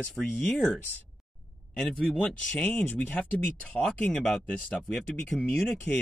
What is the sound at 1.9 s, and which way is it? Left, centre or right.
Speech, centre.